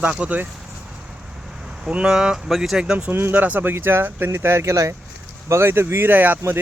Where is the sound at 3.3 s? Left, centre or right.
Right.